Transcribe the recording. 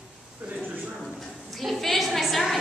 Finish your sermon. He finished my sermon.